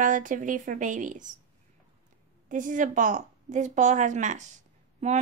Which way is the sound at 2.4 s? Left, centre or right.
Right.